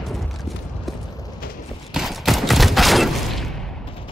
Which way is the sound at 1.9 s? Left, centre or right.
Centre.